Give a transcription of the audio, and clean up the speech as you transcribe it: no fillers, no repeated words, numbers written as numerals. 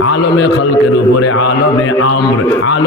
আলমে খালকের উপরে আলমে আমর।